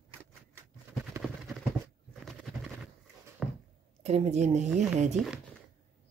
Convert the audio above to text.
الكريمة ديالنا هي هذه.